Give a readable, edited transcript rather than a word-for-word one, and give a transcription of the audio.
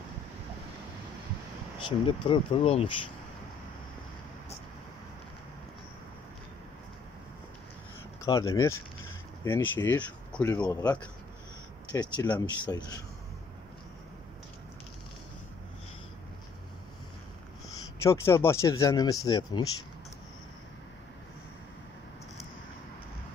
Şimdi pırıl pırıl olmuş. Kardemir Yenişehir Kulübü olarak tescillenmiş sayılır. Çok güzel bahçe düzenlemesi de yapılmış.